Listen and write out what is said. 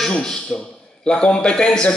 Giusto, la competenza.